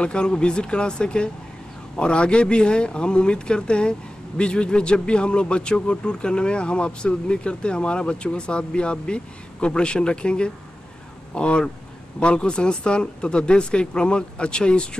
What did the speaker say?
कलाकारों को विजिट करा सके। और आगे भी है, हम उम्मीद करते हैं बीच बीच में जब भी हम लोग बच्चों को टूर करने में हम आपसे उम्मीद करते हैं हमारा बच्चों के साथ भी आप भी कोऑपरेशन रखेंगे। और बालको संस्थान तथा देश का एक प्रमुख अच्छा इंस्टीट्यूट।